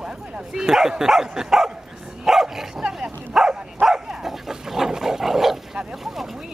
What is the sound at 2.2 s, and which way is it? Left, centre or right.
Dog, centre.